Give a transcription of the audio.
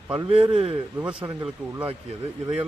பல்வேறு விமர்சனங்களுக்கு உள்ளாக்கியது. இதையெல்லாம்.